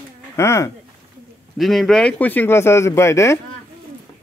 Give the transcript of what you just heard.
हा, दिनैनिफ्राय कचिं क्लासा जोब्बाय दे।